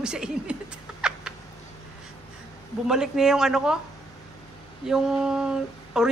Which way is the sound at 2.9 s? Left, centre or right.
Centre.